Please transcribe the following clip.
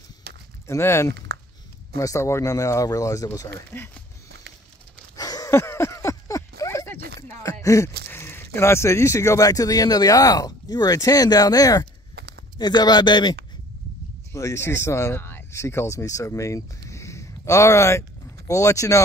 And then when I started walking down the aisle, I realized it was her. You're such a snot. And I said, you should go back to the end of the aisle. You were a 10 down there. Is that right, baby? Look, she's smiling. She calls me so mean. All right. We'll let you know.